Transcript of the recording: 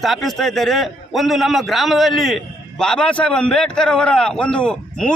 ಸ್ಥಾಪಿಸ್ತಾ ಇದ್ದಾರೆ. ಒಂದು ನಮ್ಮ ಗ್ರಾಮದಲ್ಲಿ ಬಾಬಾ ಸಾಹೇಬ್ ಅಂಬೇಡ್ಕರ್ ಅವರ ಒಂದು.